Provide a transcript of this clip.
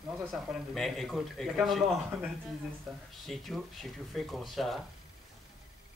Non, ça c'est un problème de Mais écoute, écoute, Il n'y a qu'un moment où on a utilisé ça. Si tu fais comme ça,